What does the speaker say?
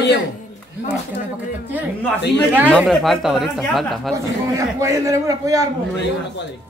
No, así me No, hombre, falta ahorita, falta. Pues, ¿cómo le apoyo? No le voy a apoyar, vos.